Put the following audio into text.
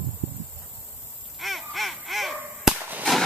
(no speech)